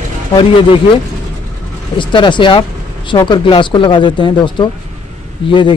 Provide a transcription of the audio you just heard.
और ये देखिए इस तरह से आप शॉकर ग्लास को लगा देते हैं दोस्तों। ये देखिए।